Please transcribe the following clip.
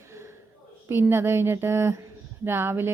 പിന്നെ അത് കഴിഞ്ഞിട്ട് രാവിലെ.